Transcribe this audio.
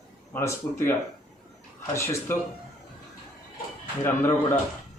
మనస్ఫూర్తిగా హర్షిస్తూ మీరందరూ కూడా.